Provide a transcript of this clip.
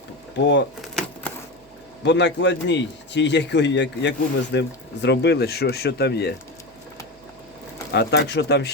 По накладній, тій, яку ми з ним зробили, що там є. А так, що там.